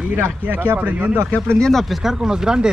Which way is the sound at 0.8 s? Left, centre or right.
Right.